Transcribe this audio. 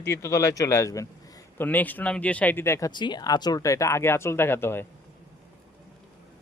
তৃতীয়তলায় চলে আসবেন। তো নেক্সট আমি যে শাড়িটি দেখাচ্ছি, আঁচলটা, এটা আগে আঁচল দেখাতে হয়।